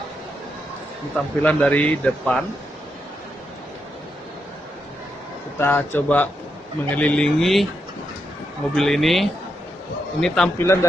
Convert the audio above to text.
Ini tampilan dari depan. Kita coba mengelilingi mobil ini. Ini tampilan.